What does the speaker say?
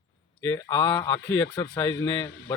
કે આ આખી એક્સરસાઇઝને.